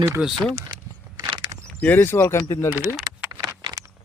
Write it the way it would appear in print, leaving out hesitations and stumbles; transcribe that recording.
Nutrients Aries వాళ్ళ company ఇది.